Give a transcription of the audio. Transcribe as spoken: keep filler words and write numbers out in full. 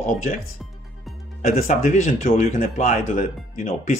objects. Uh, the subdivision tool you can apply to the, you know, piece.